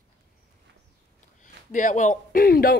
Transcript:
Yeah, well, don't.